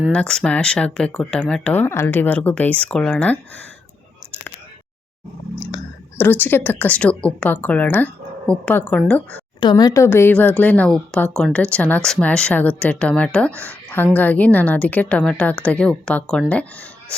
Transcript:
ಚೆನ್ನಾಗಿ ಸ್ಮ್ಯಾಶ್ ಆಗಬೇಕು ಟೊಮೆಟೊ, ಅಲ್ಲಿವರೆಗೂ ಬೇಯಿಸ್ಕೊಳ್ಳೋಣ. ರುಚಿಗೆ ತಕ್ಕಷ್ಟು ಉಪ್ಪು ಹಾಕ್ಕೊಳ್ಳೋಣ. ಉಪ್ಪು ಹಾಕ್ಕೊಂಡು ಟೊಮೆಟೊ ಬೇಯುವಾಗಲೇ ನಾವು ಉಪ್ಪು ಹಾಕ್ಕೊಂಡ್ರೆ ಚೆನ್ನಾಗಿ ಸ್ಮ್ಯಾಶ್ ಆಗುತ್ತೆ ಟೊಮೆಟೊ. ಹಾಗಾಗಿ ನಾನು ಅದಕ್ಕೆ ಟೊಮೆಟೊ ಹಾಕ್ದಾಗೆ ಉಪ್ಪು ಹಾಕ್ಕೊಂಡೆ.